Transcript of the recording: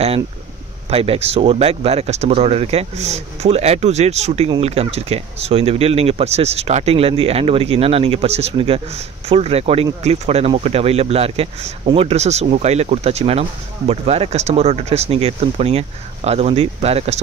And 5 bags. So ஒரு back வேறு கஸ்டமரோட இருக்கேன். Full A to Z shooting உங்களுக்கு அமைச்சிருக்கேன். ஸோ இந்த வீடியோவில் நீங்கள் பர்ச்சேஸ் ஸ்டார்டிங்லேருந்து எண்ட் வரைக்கும் என்னென்ன நீங்கள் பர்ச்சேஸ் பண்ணிக்க ஃபுல் ரெக்கார்டிங் கிளிப்போட நம்மக்கிட்ட அவைலபிளாக இருக்கேன். உங்கள் ட்ரெஸ்ஸஸ் உங்கள் கையில் கொடுத்தாச்சு மேடம். பட் வேறு கஸ்டமரோட ட்ரெஸ் நீங்கள் எடுத்துன்னு போனீங்க, அதை வந்து வேறு கஸ்டமர்.